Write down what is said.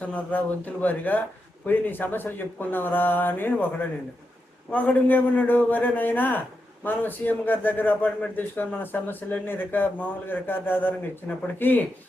ఉన్నారా వంతుల వారిగా, పోయి నీ సమస్యలు చెప్పుకుందాంరా అని ఒకడు. ఒకడు ఇంకేమన్నాడు, వరేనైనా మనం సీఎం గారి దగ్గర అపాయింట్మెంట్ తీసుకొని మన సమస్యలన్నీ మామూలుగా రికార్డు ఆధారంగా ఇచ్చినప్పటికీ